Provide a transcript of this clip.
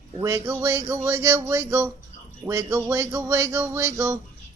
Wiggle, wiggle, wiggle, wiggle. Wiggle, wiggle, wiggle, wiggle.